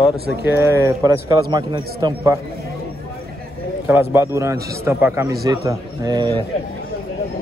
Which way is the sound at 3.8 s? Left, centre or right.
Centre.